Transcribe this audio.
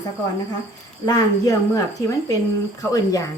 ซะก่อนนะคะล้างเยื่อเมือกที่มันเป็นเขาเอิ่นยาง